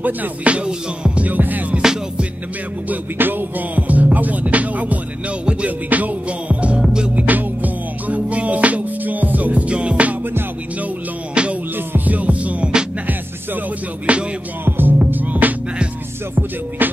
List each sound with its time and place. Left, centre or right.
0.0 s music: right
1.3 s music: right
1.8 s music: centre
2.9 s music: right
5.4 s music: right
5.9 s music: right
6.8 s music: centre
7.2 s music: right
11.4 s music: right
11.7 s music: right
14.1 s music: right
14.6 s music: right